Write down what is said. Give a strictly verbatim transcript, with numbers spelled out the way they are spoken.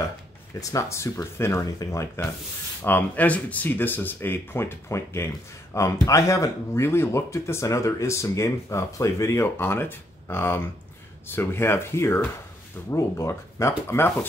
It's not super thin or anything like that. Um, as you can see, this is a point-to-point game. Um, I haven't really looked at this. I know there is some game uh, play video on it. Um, so we have here the rule book. Map, map looks